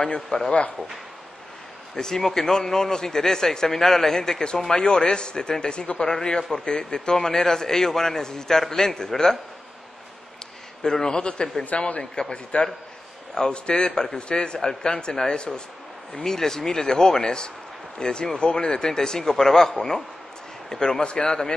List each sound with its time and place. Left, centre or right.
0.0 s speech: left
2.0 s a man's voice: centre
10.8 s speech: left
11.1 s speech: left
16.3 s a man's voice: centre
21.0 s speech: left